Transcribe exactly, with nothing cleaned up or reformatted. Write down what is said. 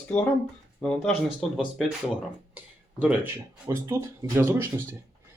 Кілограм, навантаження сто двадцять п'ять кілограмів. До речі, ось тут для зручності.